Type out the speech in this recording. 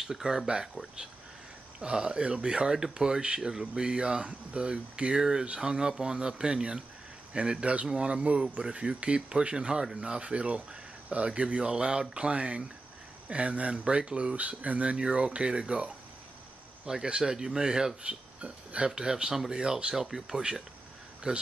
The car backwards. It'll be hard to push. It'll be the gear is hung up on the pinion and it doesn't want to move, but if you keep pushing hard enough, it'll give you a loud clang and then break loose, and then you're okay to go. Like I said, you may have to have somebody else help you push it, because